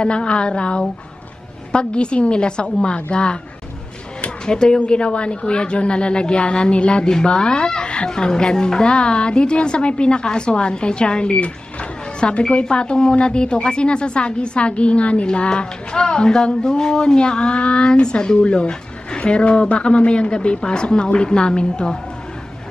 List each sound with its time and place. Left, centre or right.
0.0 s a woman's voice: left
4.5 s a woman's voice: left